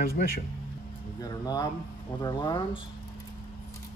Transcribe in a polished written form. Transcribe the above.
Transmission. We've got our knob with our lines.